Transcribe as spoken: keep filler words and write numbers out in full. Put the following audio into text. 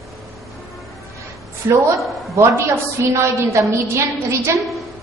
Floor, body of sphenoid in the median region.